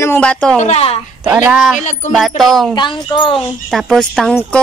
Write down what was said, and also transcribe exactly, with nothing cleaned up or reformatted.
Mong batong. Tura. Ara, batong. Kangkong. Tapos tangkong.